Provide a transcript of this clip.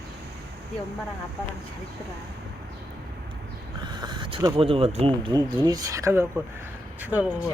네 엄마랑 아빠랑 잘 있더라. 쳐다보는 거 눈이 새까매갖고 쳐다보고.